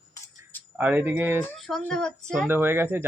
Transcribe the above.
আর এদিকে সন্ধে হচ্ছে, সন্ধে হয়ে গেছে।